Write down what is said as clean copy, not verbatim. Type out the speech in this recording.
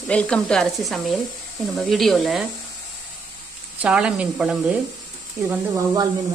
Welcome to அரிசி சமையல். நம்ம வீடியோவில் சால மீன் குழம்பு, இது வந்து வவ்வால் மீன்.